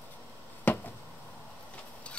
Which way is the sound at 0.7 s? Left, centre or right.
Left.